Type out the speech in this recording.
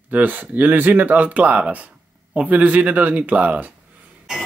Dus jullie zien het als het klaar is. Of jullie zien het als het niet klaar is.